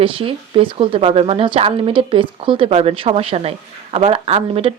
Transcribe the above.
বেশি পেজ খুলতে পারবেন, মানে হচ্ছে আনলিমিটেড পেজ খুলতে পারবেন, সমস্যা নাই। আবার আনলিমিটেড।